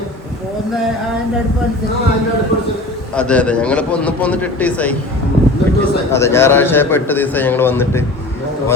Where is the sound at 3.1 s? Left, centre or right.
Centre.